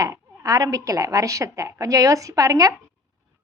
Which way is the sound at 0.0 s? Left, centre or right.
Right.